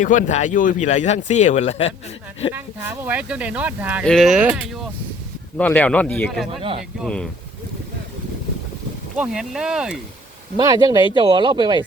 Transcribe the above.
คนถ่ายอยู่พี่ไหลทั้งเสี้ยหมดละ นั่งถามว่าไว้จนได้นอนถ่า เออ อยู่ นอนแล้วนอนอีก นอนอีกอยู่ อืม บ่เห็นเลย มาจังไหนเจ้าเอาเราไปไว้